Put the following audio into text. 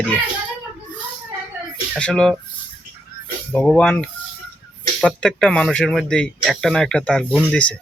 আসলে ভগবান প্রত্যেকটা মানুষের মধ্যেই একটা না একটা তার গুণ দিছে।